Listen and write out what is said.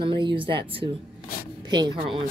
I'm going to use that to paint her on.